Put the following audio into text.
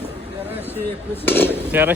1321.